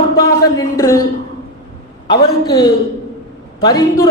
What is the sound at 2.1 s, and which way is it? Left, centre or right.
Speech, centre.